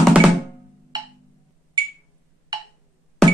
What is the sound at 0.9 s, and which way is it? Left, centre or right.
Music, centre.